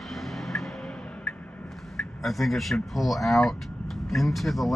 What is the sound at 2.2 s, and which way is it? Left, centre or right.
Speech, centre.